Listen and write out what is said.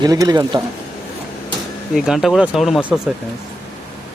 గిలిగిలి గంట. ఈ గంట కూడా సౌండ్ మస్తు వస్తాయి ఫ్రెండ్స్.